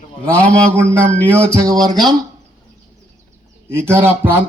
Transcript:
రామగుండం నియోజకవర్గం ఇతర ప్రాంత.